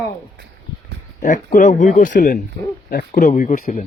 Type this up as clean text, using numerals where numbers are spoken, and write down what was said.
এক কুড়া বই করছিলেন, এক কুড়া বই করছিলেন।